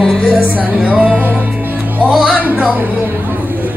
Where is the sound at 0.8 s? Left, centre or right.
Right.